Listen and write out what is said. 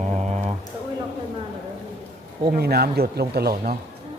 แต่อุ้ยเราเคยมาเหรอ โอ้มีน้ำหยดลงตลอดเนาะ